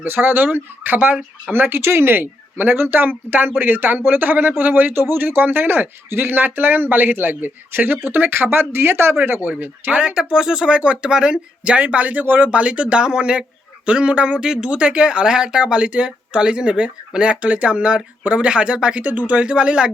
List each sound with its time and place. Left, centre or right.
0.0 s speech: right
1.5 s speech: right
9.4 s speech: right
10.2 s speech: centre; by 12.5 s right
12.5 s speech: right
19.1 s speech: right
19.4 s speech: centre